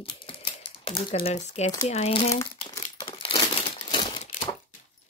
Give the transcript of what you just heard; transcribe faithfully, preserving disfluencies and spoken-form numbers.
ये कलर्स कैसे आए हैं।